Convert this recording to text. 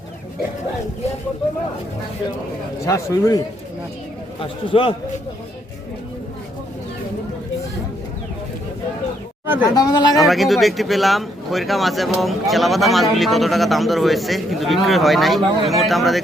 আমরা কিন্তু দেখতে পেলাম খৈরকা মাছ এবং চেলাপাতা মাছগুলি কত টাকা দাম দর হয়েছে, কিন্তু বিক্রয় হয় নাই। এই মুহূর্তে আমরা।